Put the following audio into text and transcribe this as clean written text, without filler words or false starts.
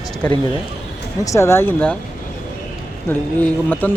Stickering ಇದೆ. Next ಅದಾಗಿಂದ ನೋಡಿ, ಈಗ ಮತ್ತೊಂದು.